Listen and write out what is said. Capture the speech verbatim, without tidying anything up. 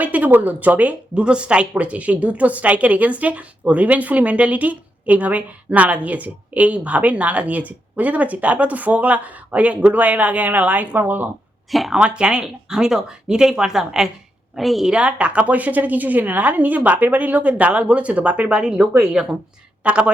থেকে বললো, যবে দুটো স্ট্রাইক পড়েছে, সেই দুটো স্ট্রাইকের এগেনস্টে ও রিভেঞ্জফুলি মেন্টালিটি এইভাবে নাড়া দিয়েছে, এইভাবে নাড়া দিয়েছে, বুঝতে পারছি? তারপর তো ফোগলা ওই যে গুড বাইয়ের আগে একটা লাইভ করে বললো, হ্যাঁ আমার চ্যানেল আমি তো নিতেই পারতাম। মানে এরা টাকা পয়সা ছাড়া কিছু চেনে না। আরে নিজের বাপের বাড়ির লোকের দালাল বলেছে তো, বাপের বাড়ির লোকও এইরকম টাকা পয়সা।